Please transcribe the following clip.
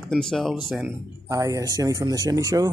Themselves, and I, Shimmy from the Shimmy Show.